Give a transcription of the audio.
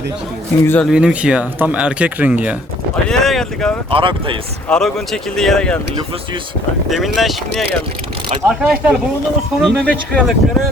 En güzel benimki ya. Tam erkek rengi ya. Ali nereye geldik abi? Arog'tayız. Aragon çekildiği yere geldik. Nüfus 100. Deminden şimdiye geldik. Arkadaşlar, bulunduğumuz konum Mehmet Kayalıkları.